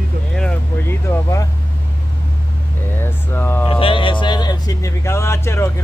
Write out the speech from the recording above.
Mira el pollito, papá. Eso. Ese es el significado de la Cherokee.